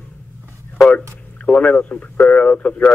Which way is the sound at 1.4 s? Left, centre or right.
Left.